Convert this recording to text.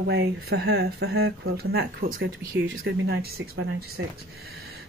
Away for her quilt, and that quilt's going to be huge. It's going to be 96 by 96.